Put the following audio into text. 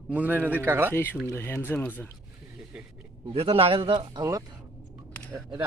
মুজনাই নদীর কাঁকড়া। সেই সুন্দর হ্যান্ডসাম আছে। দে তো নাগে তো আঙুলত। এটা।